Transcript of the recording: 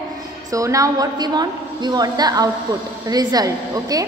So now what we want? We want the output result. Okay.